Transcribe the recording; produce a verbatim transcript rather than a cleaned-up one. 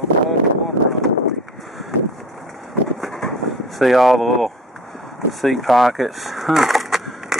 See all the little seat pockets. Huh.